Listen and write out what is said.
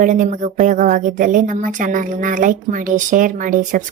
ನಿಮಗೆ ಉಪಯೋಗವಾಗಿದ್ದಲ್ಲಿ ನಮ್ಮ ಚಾನಲ್ನ ಲೈಕ್ ಮಾಡಿ, ಶೇರ್ ಮಾಡಿ, ಸಬ್ಸ್ಕ್ರೈಬ್.